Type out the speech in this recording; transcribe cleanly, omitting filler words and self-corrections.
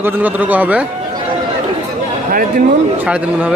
ওজন কতটুকু হবে? 3.5 মণ। 3.5 মণ হবে।